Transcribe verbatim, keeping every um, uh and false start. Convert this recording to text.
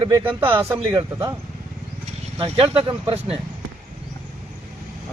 ಬೇಕಂತ ಅಸೆಂಬ್ಲಿಗೆ ಹೇಳ್ತದ? ನಾನು ಕೇಳ್ತಕ್ಕಂಥ ಪ್ರಶ್ನೆ.